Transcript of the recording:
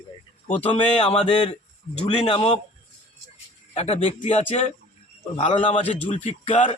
প্রথমে আমাদের জুলি নামক একটা ব্যক্তি আছে, ওর ভালো নাম আছে জুলফিকার।